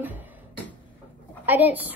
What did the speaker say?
I didn't.